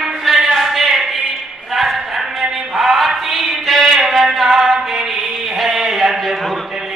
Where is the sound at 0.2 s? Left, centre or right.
Centre.